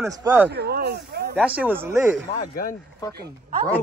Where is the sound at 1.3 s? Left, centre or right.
Centre.